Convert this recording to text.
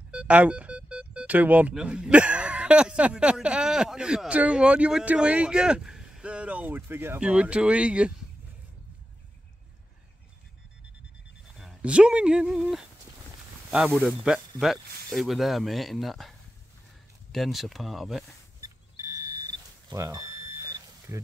Out. 2-1. No, you not allowed that. I said we'd already forgotten about it. 2-1. You were too eager. Third hole, we'd forget about it. You were too eager. Right. Zooming in. I would have bet it were there, mate, in that denser part of it. Wow. Good.